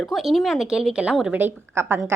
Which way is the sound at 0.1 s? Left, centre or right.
Centre.